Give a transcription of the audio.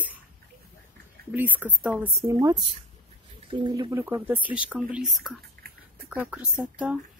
Близко стала снимать. Я не люблю, когда слишком близко. Такая красота.